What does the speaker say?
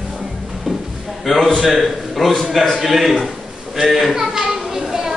Με ρώτησε την τάξη και λέει,